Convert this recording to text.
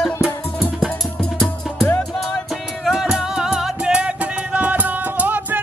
(no speech)